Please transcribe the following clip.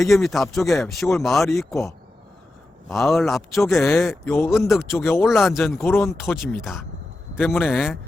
100여 미터 앞쪽에 시골 마을이 있고 마을 앞쪽에 요 언덕 쪽에 올라앉은 그런 토지입니다. 때문에.